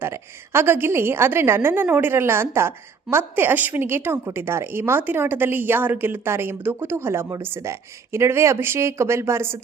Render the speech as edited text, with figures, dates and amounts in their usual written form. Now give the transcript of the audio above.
ಆಗ ಗಿಲ್ಲಿ, ಆದ್ರೆ ನನ್ನನ್ನು ನೋಡಿರಲ್ಲ ಅಂತ ಮತ್ತೆ ಅಶ್ವಿನಿಗೆ ಟಾಂಗ್ ಕೊಟ್ಟಿದ್ದಾರೆ. ಈ ಮಾತಿನ ಆಟದಲ್ಲಿ ಯಾರು ಗೆಲ್ಲುತ್ತಾರೆ ಎಂಬುದು ಕುತೂಹಲ ಮೂಡಿಸಿದೆ. ಈ ನಡುವೆ ಅಭಿಷೇಕ್ ಬೆಲ್ ಬಾರಿಸುತ್ತಾ.